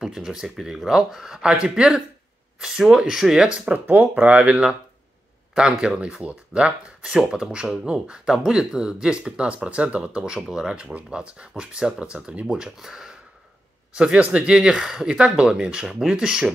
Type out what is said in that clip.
Путин же всех переиграл. А теперь все, еще и экспорт по, правильно, танкерный флот, да, все, потому что, ну, там будет 10-15% от того, что было раньше, может 20, может 50%, не больше. Соответственно, денег и так было меньше, будет еще.